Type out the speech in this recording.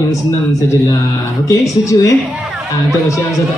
Yang senang sajalah. Okey, setuju eh? Untuk Syed Hamzah.